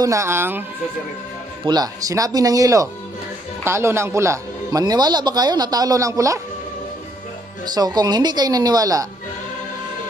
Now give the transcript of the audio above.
Na ang pula. Sinabi ng yellow, talo na ang pula. Maniniwala ba kayo na talo na ang pula? So kung hindi kayo naniwala,